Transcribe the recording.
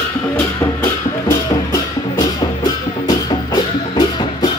(no speech)